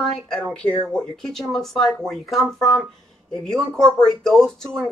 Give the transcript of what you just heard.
Like, I don't care what your kitchen looks like, where you come from. If you incorporate those two